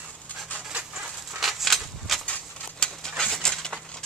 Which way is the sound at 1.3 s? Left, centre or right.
Centre.